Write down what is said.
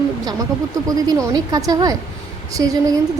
জামা কাপড় তো প্রতিদিন অনেক কাচা হয়, সেই জন্য কিন্তু।